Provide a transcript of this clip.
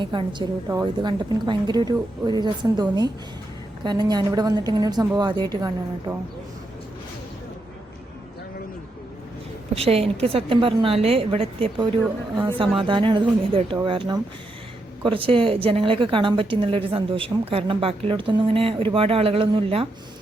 കാണിച്ചു തരും കേട്ടോ. ഇത് കണ്ടപ്പോൾ എനിക്ക് ഭയങ്കര ഒരു രസം തോന്നി. കാരണം ഞാനിവിടെ വന്നിട്ട് ഇങ്ങനെ ഒരു സംഭവം ആദ്യമായിട്ട് കാണുകയാണ് കേട്ടോ. പക്ഷേ എനിക്ക് സത്യം പറഞ്ഞാൽ ഇവിടെ എത്തിയപ്പോൾ ഒരു സമാധാനമാണ് തോന്നിയത് കേട്ടോ. കാരണം കുറച്ച് ജനങ്ങളെയൊക്കെ കാണാൻ പറ്റി എന്നുള്ളൊരു സന്തോഷം. കാരണം ബാക്കിയുള്ളിടത്തൊന്നും ഇങ്ങനെ ഒരുപാട് ആളുകളൊന്നുമില്ല.